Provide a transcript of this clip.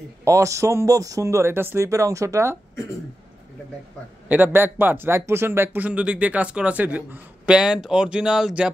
অসম্ভব সুন্দর। এটা স্লিপের অংশটা, এটা back part, right portion back portion দুদিক দিয়ে কাজ করা আছে। Pant original.